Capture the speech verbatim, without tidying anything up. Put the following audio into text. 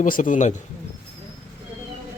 बसतच नाहीत.